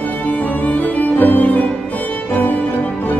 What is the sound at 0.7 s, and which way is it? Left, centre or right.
Music, left.